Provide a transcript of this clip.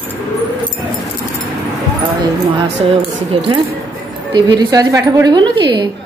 ଆଉ ଏଇ ମହାଶୟ ବସିକି ଏଠି ଟିଭି। ରିସୁ, ଆଜି ପାଠ ପଢ଼ିବୁନୁ କି?